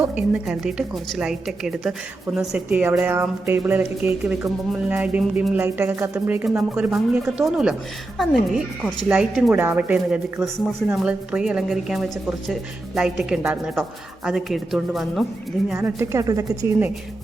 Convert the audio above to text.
എന്ന് കരുതിയിട്ട് കുറച്ച് ലൈറ്റൊക്കെ എടുത്ത് ഒന്ന് സെറ്റ് ചെയ്യുക. അവിടെ ആ ടേബിളിലൊക്കെ കേക്ക് വെക്കുമ്പം ഡിം ഡിം ലൈറ്റൊക്കെ കത്തുമ്പോഴേക്കും നമുക്കൊരു ഭംഗിയൊക്കെ തോന്നുമല്ലോ. അന്നെങ്കിൽ കുറച്ച് ലൈറ്റും കൂടെ ആവട്ടെ എന്ന് കരുതി ക്രിസ്മസിന് നമ്മൾ ട്രീ അലങ്കരിക്കാൻ വെച്ച കുറച്ച് ലൈറ്റൊക്കെ ഉണ്ടായിരുന്നു കേട്ടോ. അതൊക്കെ എടുത്തുകൊണ്ട് വന്നു. ഇത് ഞാൻ ഒറ്റയ്ക്കാട്ടോ ഇതൊക്കെ ചെയ്യുന്നേ.